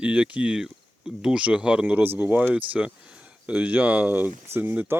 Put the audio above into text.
І які дуже гарно розвиваються. Я це не так.